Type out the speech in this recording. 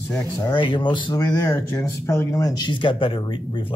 6. All right, you're most of the way there. Janice is probably going to win. She's got better reflexes.